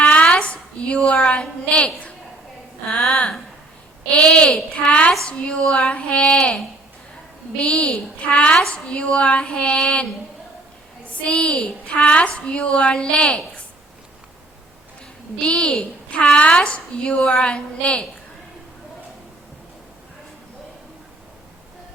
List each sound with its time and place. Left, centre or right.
0.0 s a sound: centre
0.9 s a woman's voice: centre
3.1 s a woman's voice: centre
7.6 s a woman's voice: centre
11.3 s a woman's voice: centre
15.4 s a woman's voice: centre